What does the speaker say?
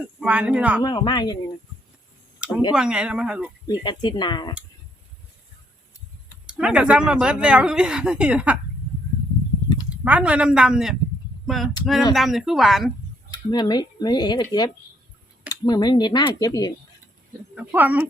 หวานพี่น้อง มันออกมาอย่างนี้นะ ผมพวงไงแล้วมาค่ะลูก อีกอาทิตย์หน้า มันก็ซ้ำมาเบิดแล้วพี่นี่ล่ะบ้านหน่วยดำๆเนี่ยเมื่อหน่วยดำๆเนี่ยคือหวาน เมื่อไม่เอ๋ก็เจ็บเมื่อไม่เน็ตมากเจ็บอีก แต่ความมัน